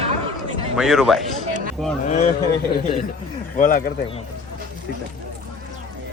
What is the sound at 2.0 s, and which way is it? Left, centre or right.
Speech, centre.